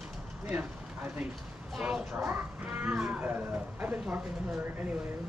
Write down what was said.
Yeah, I think it's worth a try. I mean, you've had a I've been talking to her anyway.